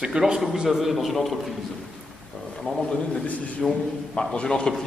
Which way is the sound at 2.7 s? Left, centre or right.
Left.